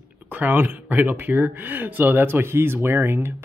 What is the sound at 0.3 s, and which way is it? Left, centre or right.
Speech, right.